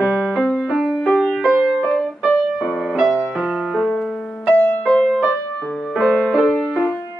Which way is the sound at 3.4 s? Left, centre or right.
Centre.